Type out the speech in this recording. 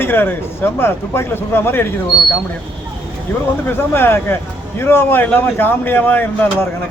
அடிக்கிறாரு, செம்ம துப்பாக்கியில் சுடுற மாதிரி அடிக்குது ஒரு காமெடியும். இவர் வந்து பேசாமல் ஹீரோவாக இல்லாமல் காமெடியாவாக இருந்தால் நல்லா இருக்கும்.